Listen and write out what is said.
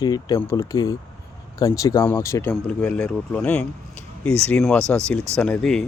టెంపుల్కి, కంచి కామాక్షి టెంపుల్కి వెళ్ళే రూట్లోనే ఈ శ్రీనివాస సిల్క్స్ అనేది.